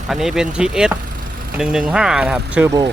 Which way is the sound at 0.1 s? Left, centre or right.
Centre.